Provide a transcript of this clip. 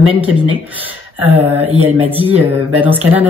Même cabinet. Et elle m'a dit, dans ce cas-là,